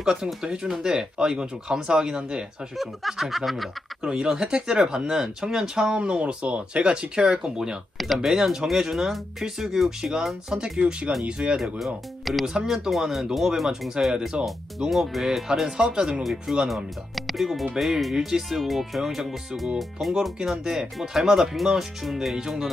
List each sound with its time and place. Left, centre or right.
0.0 s speech: centre
2.8 s speech: centre
4.0 s speech: centre
8.0 s speech: centre
10.5 s speech: right
11.8 s speech: centre
15.9 s speech: right
16.2 s speech: centre